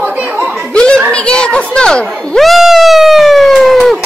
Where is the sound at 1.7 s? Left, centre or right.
Centre.